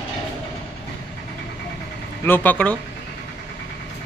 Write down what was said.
लो पकड़ो।